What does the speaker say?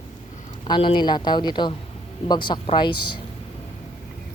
Ano nila, tawag dito, bagsak price.